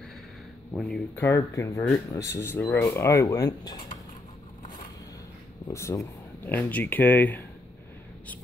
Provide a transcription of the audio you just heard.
When you carb convert, this is the route I went with some NGK.